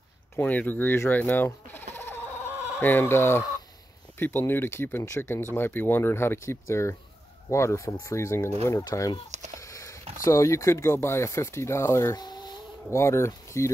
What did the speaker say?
20 degrees right now. And people new to keeping chickens might be wondering how to keep their water from freezing in the wintertime. So you could go buy a $50 water heater.